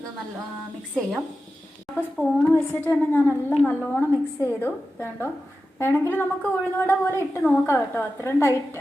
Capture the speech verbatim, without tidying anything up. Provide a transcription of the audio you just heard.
ഇത് നല്ല മിക്സ് ചെയ്യാം. അപ്പോൾ സ്പൂണ് വെച്ചിട്ട് തന്നെ ഞാൻ എല്ലാം നല്ലോണം മിക്സ് ചെയ്തു. ഇതുണ്ടോ, വേണമെങ്കിൽ നമുക്ക് ഉഴുന്നുവട പോലെ ഇട്ട് നോക്കാം കേട്ടോ. അത്രയും ടൈറ്റ്.